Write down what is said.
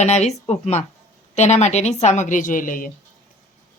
બનાવીશ ઉપમા. તેના માટેની સામગ્રી જોઈ લઈએ.